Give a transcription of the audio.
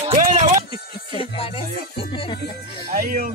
Buena, buena. Parece. Ahí.